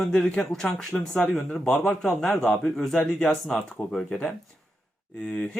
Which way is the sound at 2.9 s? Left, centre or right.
Centre.